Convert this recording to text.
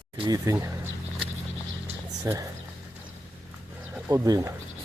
Квітень. Це один.